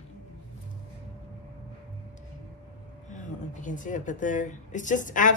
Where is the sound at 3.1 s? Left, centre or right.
Left.